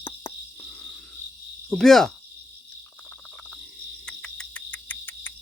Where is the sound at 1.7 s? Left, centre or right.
Centre.